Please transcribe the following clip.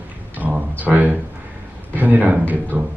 저의 팬이라는 게 또.